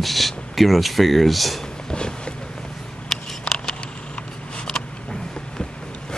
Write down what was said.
Giving us figures.